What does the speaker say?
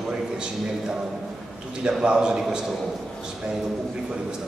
Che si meritano tutti gli applausi di questo splendido pubblico, di questa